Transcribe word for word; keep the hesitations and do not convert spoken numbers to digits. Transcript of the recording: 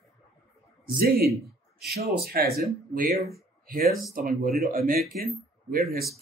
زين shows حازم where his، طبعا بيوري له أماكن، where his.